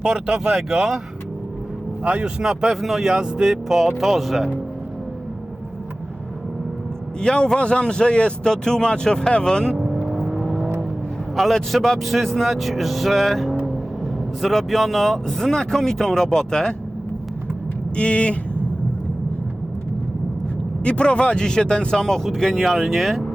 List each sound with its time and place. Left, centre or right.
0.0 s speech: centre
2.0 s speech: right
2.4 s speech: centre
7.2 s speech: centre
10.2 s vehicle: centre
11.5 s speech: centre
17.9 s vehicle: left
20.8 s speech: left; by 23.2 s centre